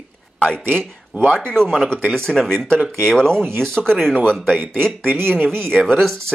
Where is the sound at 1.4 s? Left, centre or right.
Centre.